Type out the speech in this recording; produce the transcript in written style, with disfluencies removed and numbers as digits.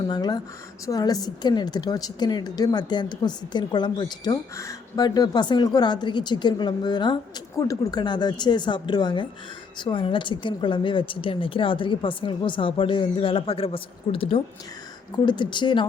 சொன்னாங்களா, ஸோ அதனால் சிக்கன் எடுத்துட்டோம். சிக்கன் எடுத்துகிட்டு மத்தியானத்துக்கும் சிக்கன் குழம்பு வச்சுட்டோம். பட் பசங்களுக்கும் ராத்திரிக்கு சிக்கன் குழம்புனா கூட்டு கொடுக்கணும், அதை வச்சு சாப்பிட்ருவாங்க. ஸோ அதனால் சிக்கன் குழம்பே வச்சுட்டேன். அன்றைக்கி ராத்திரிக்கு பசங்களுக்கும் சாப்பாடு வந்து வேலை பார்க்குற பசங்களுக்கு கொடுத்துட்டோம். கொடுத்துட்டு.